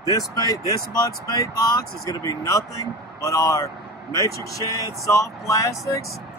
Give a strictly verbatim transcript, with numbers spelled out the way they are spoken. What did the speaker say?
This bait, this month's bait box is gonna be nothing but our Matrix Shad soft plastics.